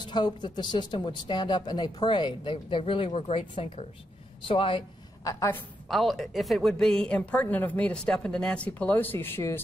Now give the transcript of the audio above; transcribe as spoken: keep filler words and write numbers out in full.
Hoped that the system would stand up, and they prayed. They, they really were great thinkers. So I, I, I'll, if it would be impertinent of me to step into Nancy Pelosi's shoes,